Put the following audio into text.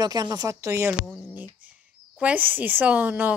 Che hanno fatto gli alunni. Questi sono